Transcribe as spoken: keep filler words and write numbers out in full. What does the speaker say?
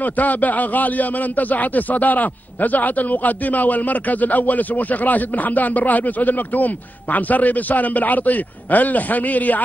نتابع غالية من انتزعت الصدارة، نزعت المقدمة والمركز الأول سمو الشيخ راشد بن حمدان بن راهب بن سعود المكتوم مع مسري بن سالم بالعرطي الحميري.